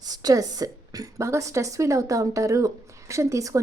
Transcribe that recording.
Stress, బాగా stress feel అవుతూ ఉంటారు. యాక్షన్ తీసుకొని.